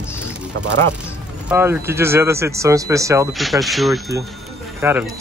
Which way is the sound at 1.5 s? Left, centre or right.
Centre.